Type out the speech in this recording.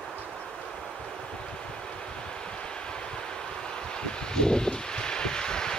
(no speech)